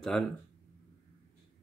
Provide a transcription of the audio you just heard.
Tal.